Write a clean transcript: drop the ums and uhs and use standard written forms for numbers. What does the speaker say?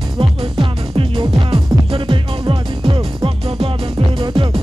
Rock the sound in your town. To the beat uprising crew. Rock the vibe and do the do.